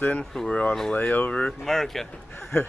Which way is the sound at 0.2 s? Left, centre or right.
Centre.